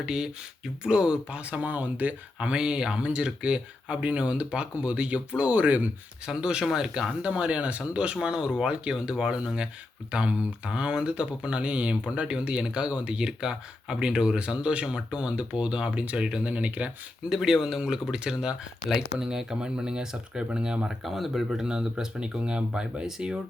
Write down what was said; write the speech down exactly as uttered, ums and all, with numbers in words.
இவ்வளோ பாசமாக வந்து அமை அமைஞ்சிருக்கு அப்படின்னு வந்து பார்க்கும்போது எவ்வளோ ஒரு சந்தோஷமாக இருக்குது. அந்த மாதிரியான சந்தோஷமான ஒரு வாழ்க்கையை வந்து வாழணுங்க. தாம் தான் வந்து தப்பு பண்ணாலும் என் பொண்டாட்டி வந்து எனக்காக வந்து இருக்கா அப்படின்ற ஒரு சந்தோஷம் மட்டும் வந்து போதும் அப்படின்னு சொல்லிட்டு வந்து நினைக்கிறேன். இந்த வீடியோ வந்து உங்களுக்கு பிடிச்சிருந்தா லைக் பண்ணுங்கள், கமெண்ட் பண்ணுங்கள், சப்ஸ்கிரைப் பண்ணுங்கள். மறக்காமல் அந்த பெல் பட்டனை வந்து ப்ரெஸ் பண்ணிக்கோங்க. Bye bye, see you.